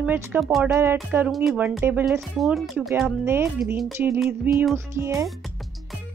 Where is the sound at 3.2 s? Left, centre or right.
Right.